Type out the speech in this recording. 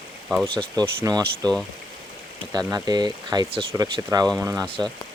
पाऊस असतो, स्नो असतो, मग त्यांना ते खायचं सुरक्षित राहावं म्हणून असं.